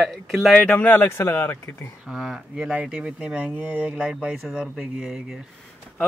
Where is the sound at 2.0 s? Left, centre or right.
Centre.